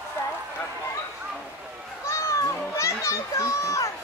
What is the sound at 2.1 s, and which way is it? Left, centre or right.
Children playing, left.